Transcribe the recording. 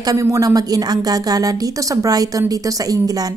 Kami muna mag-ina ang gagala dito sa Brighton, dito sa England.